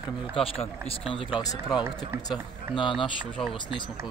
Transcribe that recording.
Gaškan, iskreno odigrala se prava utakmica, na našu žalost nismo.